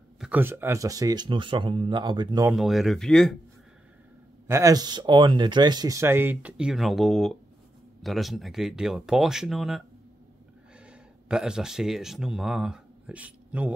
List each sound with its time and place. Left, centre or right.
0.2 s speech: centre
2.5 s speech: centre
4.5 s speech: centre
10.9 s speech: centre